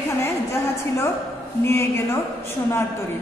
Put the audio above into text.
এখানে যাহা ছিল নিয়ে গেল সোনার তরী।